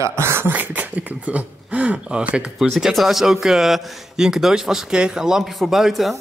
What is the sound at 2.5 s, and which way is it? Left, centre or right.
Speech, centre.